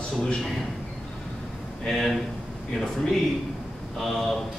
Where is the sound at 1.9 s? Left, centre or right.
Centre.